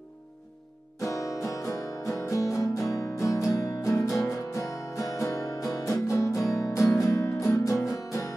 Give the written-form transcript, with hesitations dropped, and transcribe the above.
(no speech)